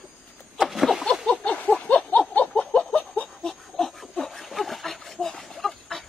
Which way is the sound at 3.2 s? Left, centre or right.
Centre.